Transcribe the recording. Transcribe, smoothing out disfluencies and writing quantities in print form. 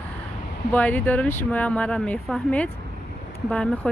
Боварӣ дорам, шумоям маро мефаҳмед. Ба ҳамин.